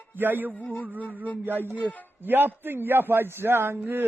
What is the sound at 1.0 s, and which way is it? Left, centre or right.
Speech, left.